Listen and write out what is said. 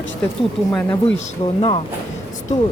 Бачите, тут у мене вийшло на 100.